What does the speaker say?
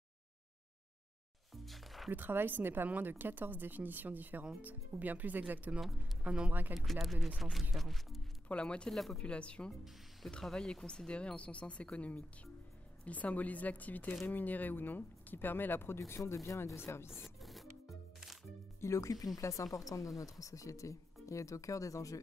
Le travail, ce n'est pas moins de 14 définitions différentes, ou bien plus exactement, un nombre incalculable de sens différents. Pour la moitié de la population, le travail est considéré en son sens économique. Il symbolise l'activité rémunérée ou non, qui permet la production de biens et de services. Il occupe une place importante dans notre société et est au cœur des enjeux.